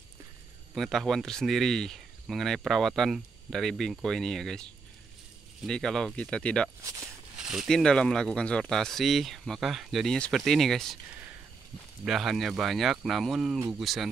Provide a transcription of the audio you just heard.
Pengetahuan tersendiri mengenai perawatan dari bingko ini ya guys. Jadi kalau kita tidak rutin dalam melakukan sortasi, maka jadinya seperti ini guys. Dahannya banyak namun gugusan